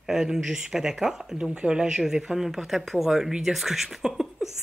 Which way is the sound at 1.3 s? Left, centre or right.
Right.